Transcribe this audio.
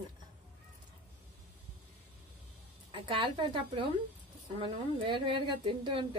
కాలిపోయేటప్పుడు మనం వేడివేడిగా తింటూ ఉంటే.